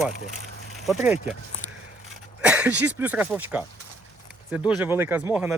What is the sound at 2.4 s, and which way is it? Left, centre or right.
Speech, centre.